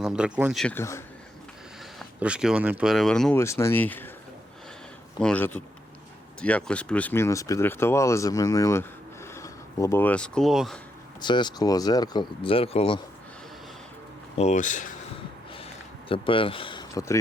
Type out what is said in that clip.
Нам дракончика. Трошки вони перевернулись на ній. Ми вже тут якось плюс-мінус підрихтували, замінили лобове скло, це скло, дзеркало. Ось. Тепер потрібно.